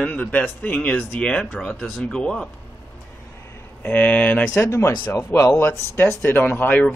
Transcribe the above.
The best thing is the amp draw doesn't go up. And I said to myself, well, let's test it on higher